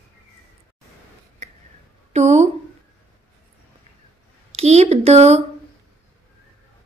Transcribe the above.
To keep the.